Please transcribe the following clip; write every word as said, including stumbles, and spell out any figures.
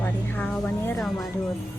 วัสดีค่ะ วันนี้เรามาดู